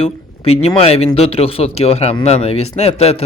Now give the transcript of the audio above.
Піднімає він до 300 кг на навісне та.